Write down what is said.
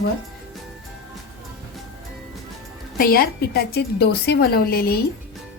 तयार पिठाचे डोसे बनवलेले.